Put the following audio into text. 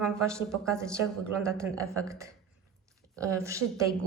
Wam właśnie pokazać, jak wygląda ten efekt wszytej.